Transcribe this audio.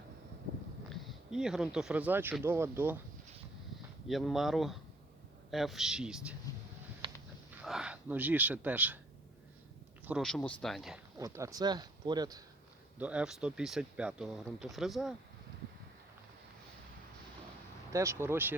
І ґрунтофреза чудова до Янмару F6. Ножі ще теж в хорошому стані. От, а це поряд до F-155 ґрунтофреза. Теж хороші.